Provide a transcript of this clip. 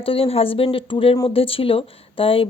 এতদিন হাজব্যান্ড ট্যুরের মধ্যে ছিল, তাই।